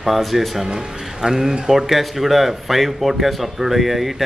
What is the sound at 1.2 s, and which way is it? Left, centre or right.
Speech, centre.